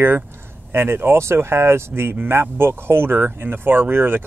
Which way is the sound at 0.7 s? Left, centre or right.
Right.